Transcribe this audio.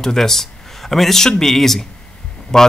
To this. I mean, it should be easy, but.